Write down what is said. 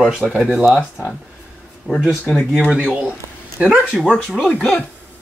Brush like I did last time. We're just going to give her the old... It actually works really good.